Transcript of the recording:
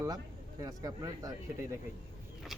আজকে আপনার সেটাই দেখাই।